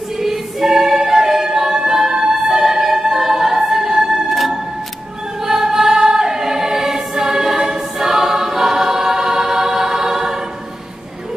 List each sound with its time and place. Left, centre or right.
0.2 s choir: centre
1.0 s music: centre
5.4 s choir: centre